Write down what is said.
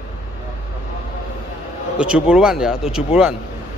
70-an ya, 70-an.